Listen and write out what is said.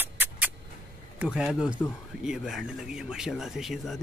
तो खैर दोस्तों, ये बैठने लगी है माशाल्लाह से शहजादी।